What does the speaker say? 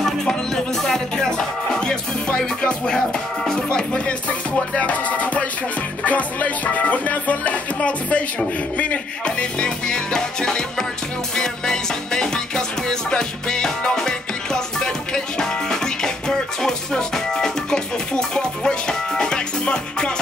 Trying to live inside a castle. Yes, we fight because we have to. So fight for instincts to adapt to situations. The consolation will never lack in motivation. Meaning anything we indulge in emerge to be amazing. Maybe because we're special being, no maybe because of education. We give birth to a system. Calls for full cooperation. Maximum.